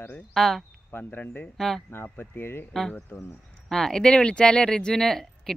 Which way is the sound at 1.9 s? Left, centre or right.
Left.